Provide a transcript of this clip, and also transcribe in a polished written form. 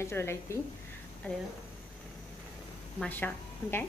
Natural lighting. Ada Masha. Okay.